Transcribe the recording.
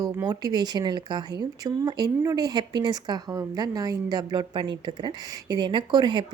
மோட்டிவேஷனலுக்காகவும் சும்மா என்னுடைய ஹாப்பினஸ்க்காகவும் தான் நான் இந்த அப்லோட் பண்ணிகிட்ருக்கிறேன். இது எனக்கு ஒரு ஹாப்பி.